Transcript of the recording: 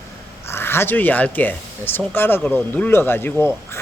아주 얇게 손가락으로 눌러 가지고.